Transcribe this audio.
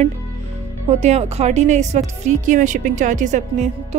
होते हैं। खाड़ी ने इस वक्त फ्री किए हुए शिपिंग चार्जेस अपने। तो।